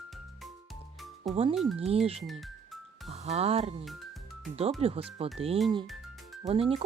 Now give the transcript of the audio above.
Вони ніжні, гарні, добрі господині. Вони ніколи